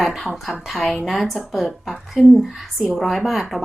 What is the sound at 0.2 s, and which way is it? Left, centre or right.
Speech, centre.